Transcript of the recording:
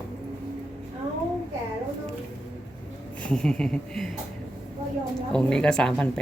เอาแก่แล้วเนาะ ก็ยอมรับ องค์นี้ก็3,800